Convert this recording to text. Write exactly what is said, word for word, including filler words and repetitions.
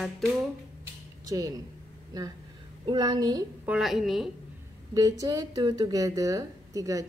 Satu chain. Nah, ulangi pola ini, D C two together, tiga.